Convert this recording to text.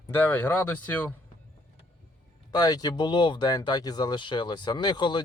9 градусів. Та як і було в день, так і залишилося. Не холодніше.